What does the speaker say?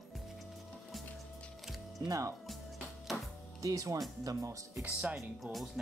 Now, these weren't the most exciting pulls.